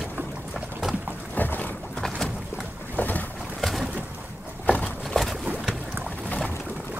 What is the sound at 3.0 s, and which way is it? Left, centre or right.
Boat, left.